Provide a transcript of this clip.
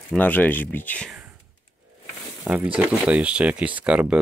Narzeźbić. A widzę tutaj jeszcze jakieś skarby